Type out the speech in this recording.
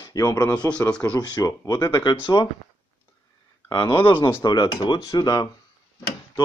Я вам про насосы расскажу все. Вот это кольцо, оно должно вставляться вот сюда.